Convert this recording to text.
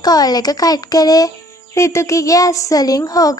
Call එක cut කරේ රිතුකිගේ ඇස් වලින්.